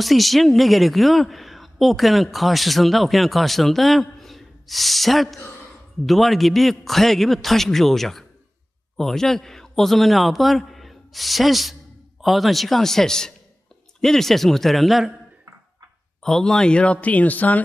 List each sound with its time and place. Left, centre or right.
0.0 s a man's voice: centre
16.2 s speech: centre; by 17.6 s left